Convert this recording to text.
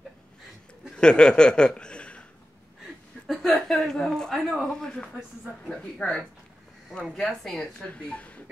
I know a whole bunch of places. No, keep cards. Well, I'm guessing it should be.